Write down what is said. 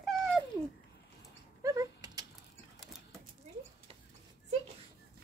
Ready? Seek.